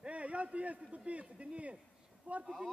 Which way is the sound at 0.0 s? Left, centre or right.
Right.